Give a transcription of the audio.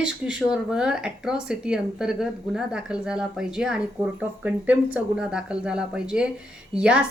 किशोरवर atrocity अंतर्गत गुन्हा दाखल झाला पाहिजे आणि कोर्ट ऑफ कंटेम्प्टचा गुन्हा दाखल झाला पाहिजे. या.